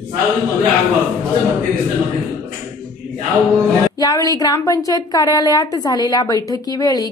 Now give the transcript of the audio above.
ಸಾರ್ವಜನಿಕ ತೊಂದರೆ ಆಗಬಾರ್ದು, ಅಷ್ಟೇ, ಮತ್ತೇನಿಲ್ಲ. ಯಾವ यावेळी ग्रामपंचायत कार्यालयात झालेल्या बैठकीवेळी.